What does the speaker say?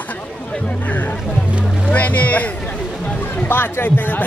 Ready.